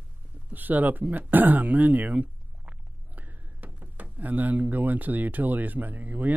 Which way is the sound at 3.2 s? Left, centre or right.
Right.